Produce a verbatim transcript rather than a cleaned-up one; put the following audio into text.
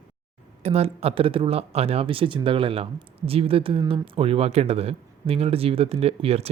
എന്നാൽ അത്തരത്തിലുള്ള അനാവശ്യ ചിന്തകളെല്ലാം ജീവിതത്തിൽ നിന്നും ഒഴിവാക്കേണ്ടത് നിങ്ങളുടെ ജീവിതത്തിന്റെ ഉയർച്ച.